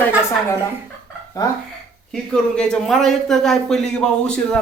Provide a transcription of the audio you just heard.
आहे का सांगायला? हा, ही करून घ्यायचं. मला एक तर काय पडली की बाबा उशीर झाला.